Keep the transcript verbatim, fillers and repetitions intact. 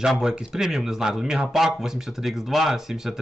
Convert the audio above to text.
Джамбо якийсь преміум, не знаю. Тут мегапак вісімдесят три ікс два, сімдесят три.